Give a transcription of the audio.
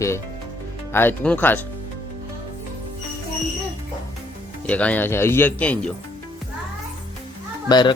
છે. હા, તું ખાસ એક અહીંયા છે. અહીંયા ક્યાં ગયો? બહાર.